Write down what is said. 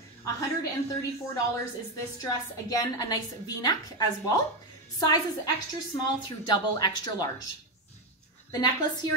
$134 is this dress. Again, a nice V-neck as well. Sizes extra small through double extra large. The necklace here.